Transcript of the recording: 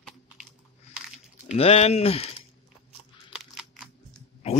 And then